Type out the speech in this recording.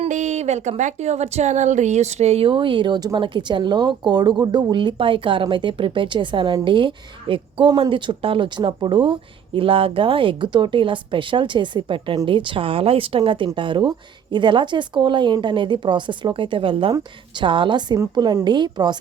అండి, welcome back to our channel Riyu Shreyu. ఈరోజు మన కిచెన్లో కోడిగుడ్డు ఉల్లిపాయ కారం అయితే ప్రిపేర్ చేశానండి. ఎక్కువ మంది చుట్టాలు వచ్చినప్పుడు ఇలాగా ఎగ్గుతోటి ఇలా స్పెషల్ చేసి పెట్టండి, చాలా ఇష్టంగా తింటారు. ఇది ఎలా చేసుకోవాలో ఏంటనేది ప్రాసెస్లోకి అయితే వెళ్దాం. చాలా సింపుల్ అండి ప్రాసెస్.